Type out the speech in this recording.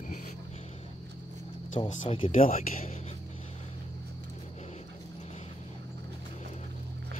It's all psychedelic.